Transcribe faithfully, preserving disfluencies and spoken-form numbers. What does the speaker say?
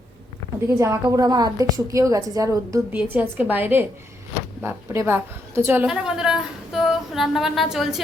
ওদিকে জামা কাপড় আমার অর্ধেক শুকিয়েও গেছে, যা রোদ্দুর দিয়েছে আজকে বাইরে, বাপরে বাপ। তো চলো হ্যালো বন্ধুরা, তো রান্নাবান্না চলছে।